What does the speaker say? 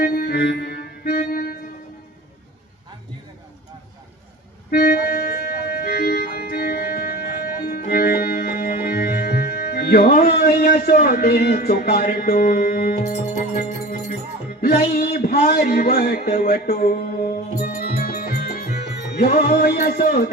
यो यशोदेचो कार्टो लई भारी वटवटो, यो यशोदे.